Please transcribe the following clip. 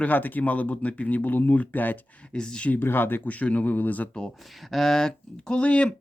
Бригад, які мали бути на півдні, було 0,5, ще й бригади, яку щойно вивели з АТО. Коли